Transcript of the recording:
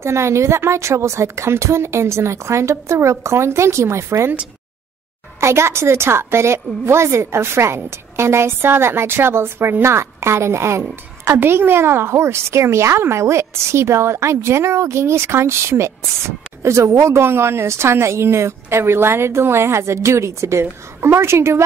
Then I knew that my troubles had come to an end, and I climbed up the rope calling, "Thank you, my friend." I got to the top, but it wasn't a friend, and I saw that my troubles were not at an end. A big man on a horse scared me out of my wits. He bellowed, "I'm General Genghis Khan Schmitz." There's a war going on and it's time that you knew. Every lad in the land has a duty to do. We're marching to